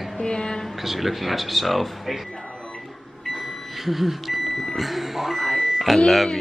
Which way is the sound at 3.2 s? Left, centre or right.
Centre.